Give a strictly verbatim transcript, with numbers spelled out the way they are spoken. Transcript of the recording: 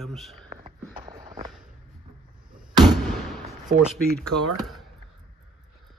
Four-speed car.